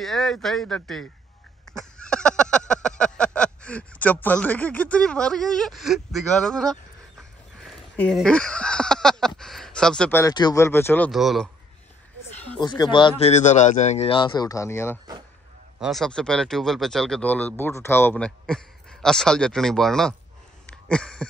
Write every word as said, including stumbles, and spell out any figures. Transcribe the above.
ए थई डट्टी। चप्पल देखे कितनी भर गई है, दिखा रहा जरा। सबसे पहले ट्यूबवेल पे चलो, धो लो, उसके बाद फिर इधर आ जाएंगे। यहाँ से उठानी है ना। हाँ, सबसे पहले ट्यूबवेल पे चल के धो लो, बूट उठाओ अपने। असल जटनी बढ़ना।